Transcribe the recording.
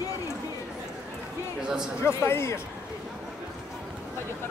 Без оценки. Что стоишь?